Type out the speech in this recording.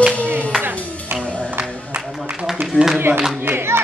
Am I talking to anybody in here?